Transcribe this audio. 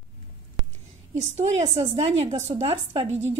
История создания государства Объединенных.